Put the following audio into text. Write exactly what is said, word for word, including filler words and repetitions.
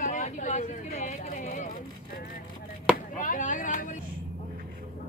You guys, just get ahead, get ahead. G'day, g'day.